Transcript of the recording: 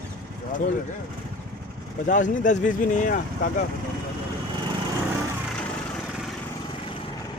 50 नहीं, 10-20 भी नहीं है यहाँ काका।